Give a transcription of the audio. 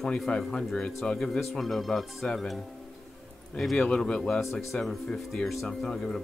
2,500, so I'll give this one to about 7. Maybe a little bit less, like 750 or something. I'll give it a